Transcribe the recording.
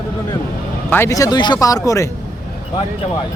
ভাই দিছে 200 পার করে। বাচ্চা ভাই।